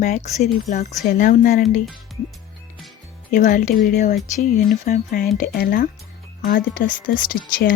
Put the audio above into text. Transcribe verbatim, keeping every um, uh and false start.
Back Siri vlogs. ఎలా ఉన్నారండి? ఇవాళ వీడియో వచ్చి యూనిఫామ్ ప్యాంట్ ఎలా ఆది డ్రెస్తో స్టిచ్ చేయాలి.